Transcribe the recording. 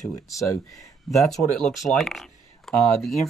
To it. So that's what it looks like. The